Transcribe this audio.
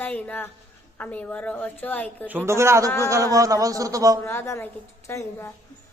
চাই না, আমি বড় অসহায় করি। সুন্দর করে আদব করে কালে বও, নামাজ সুরত বও। সোনা দানা কিছু চাই না।